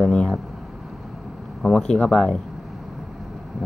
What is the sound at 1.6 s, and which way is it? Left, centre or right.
Speech, centre.